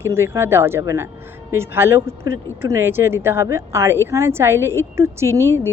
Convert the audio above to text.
কিন্তু এখানে দেওয়া যাবে না। বেশ ভালো করে একটু নেড়ে চেড়ে দিতে হবে। আর এখানে চাইলে একটু চিনি।